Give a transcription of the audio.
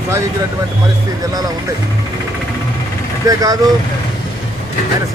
సాగించినటువంటి పరిస్థితి జిల్లాలో ఉంది. అంతేకాదు, ఆయన.